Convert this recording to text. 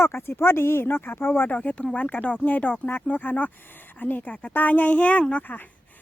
ก็สิพอดีเนาะค่ะเพราะว่าดอกเห็ดผึ้งหวานกับดอกใหญ่ดอกหนักเนาะค่ะเนาะอันนี้ก็กระตาใหญ่แห้งเนาะค่ะ